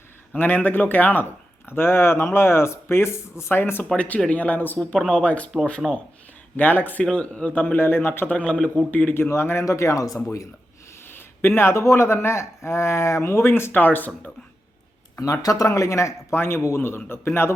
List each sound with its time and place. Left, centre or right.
0.3 s speech: left
5.8 s speech: centre
6.6 s speech: left
7.0 s speech: centre; by 8.4 s left
8.4 s speech: centre
9.1 s speech: left
11.1 s speech: left
15.2 s speech: left